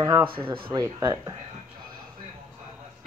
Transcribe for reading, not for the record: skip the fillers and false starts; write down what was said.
The house is asleep, but.